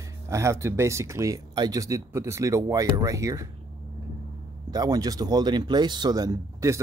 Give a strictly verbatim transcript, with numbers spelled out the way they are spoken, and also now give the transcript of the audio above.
I have to basically, I just did put this little wire right here. That one just to hold it in place so that this